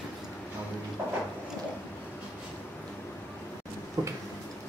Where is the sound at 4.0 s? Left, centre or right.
Right.